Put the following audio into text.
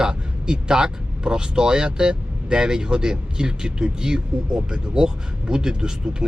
І так простояти 9 годин. Тільки тоді у обидвох буде доступне.